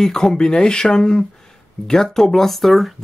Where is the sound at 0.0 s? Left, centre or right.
Centre.